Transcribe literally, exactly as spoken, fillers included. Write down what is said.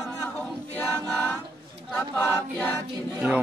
Hong pianga tapa pia kin.